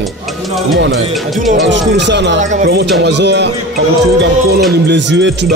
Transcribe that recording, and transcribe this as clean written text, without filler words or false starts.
Umeona? Nashukuru sana promota Mwazoa kwa kutuunga mkono, ni mlezi wetu.